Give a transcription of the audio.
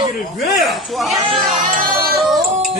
위하여!